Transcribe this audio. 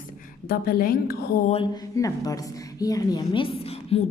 Doubling whole numbers يعني يا مس.